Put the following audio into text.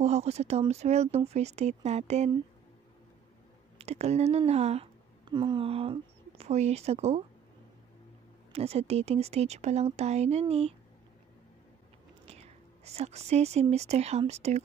Kuha ko sa Tom's World nung first date natin. Tagal na nun ha. Mga 4 years ago. Nasa dating stage pa lang tayo nun eh. Saksi si Mr. Hamster.